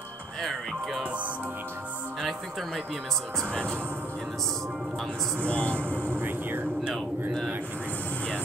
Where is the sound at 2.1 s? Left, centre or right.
Centre.